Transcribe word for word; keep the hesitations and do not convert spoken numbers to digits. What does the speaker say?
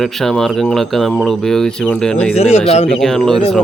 സുരക്ഷാ മാർഗങ്ങളൊക്കെ നമ്മൾ ഉപയോഗിച്ചുകൊണ്ട് തന്നെ ഇതിനെ നശിപ്പിക്കാനുള്ള ഒരു ശ്രമം.